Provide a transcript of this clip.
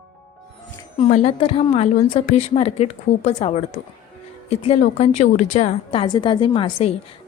मला तर हा मालवणचा फिश मार्केट खूपच आवडतो. इथल्या लोकांची ऊर्जा, ताजे ताजे मासे.